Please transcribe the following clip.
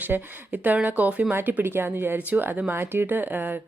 പക്ഷേ ഇത്തവണ കോഫി മാറ്റി പിടിക്കാമെന്ന് വിചാരിച്ചു. അത് മാറ്റിയിട്ട്.